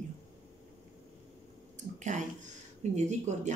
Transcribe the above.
Ok? Quindi ricordiamo.